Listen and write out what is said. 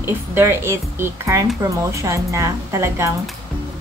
If there is a current promotion na talagang